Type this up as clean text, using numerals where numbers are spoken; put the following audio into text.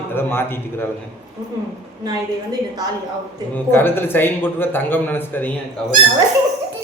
அதை மாத்திட்டு இருக்கிறாளுங்க. நான் இதை வந்து இந்த தாலி அவுத்து கழுத்துல செயின் போட்டுருக்கா, தங்கம் நினைச்சிட்டாதீங்க, கவர்.